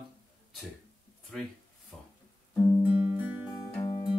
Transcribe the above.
2, 3, 4.